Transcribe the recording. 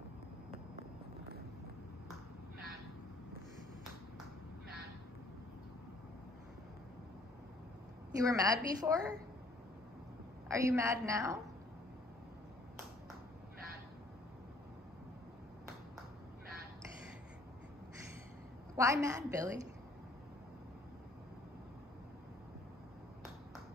Mad. Mad. You were mad before? Are you mad now? Mad. Mad. Why mad, Billy?